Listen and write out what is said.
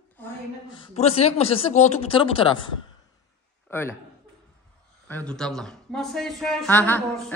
Burası yemek masası, koltuk bu taraf bu taraf. Öyle. Ay dur abla. Masayı şöyle Ha.